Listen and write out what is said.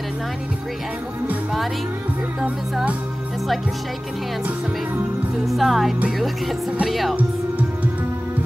At a 90-degree angle from your body, your thumb is up. It's like you're shaking hands with somebody to the side, but you're looking at somebody else.